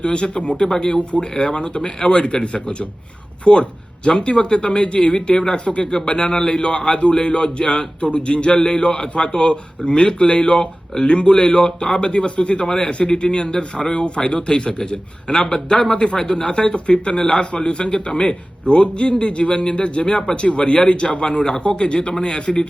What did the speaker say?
હોય છે, તો મોટે ભાગે એવું ફૂડ લેવાનું તમે એવોઇડ કરી શકો છો. ફોર્થ, જમતી વખતે તમે જે એવી ટેવ રાખશો કે બનાના લઈ લો, આદુ લઈ લો, થોડું જિંજર લઈ લો અથવા તો મિલ્ક લઈ લો, લીંબુ લઈ લો, તો આ બધી વસ્તુથી તમારે એસિડિટીની અંદર સારો એવો ફાયદો થઈ શકે છે. અને આ બધામાંથી ફાયદો ના થાય તો ફિફ્થ અને લાસ્ટ સોલ્યુશન કે તમે રોજિંદી જીવનની અંદર જમ્યા પછી વરિયાળી ચાવવાનું રાખો કે જે તમને એસિડિટી.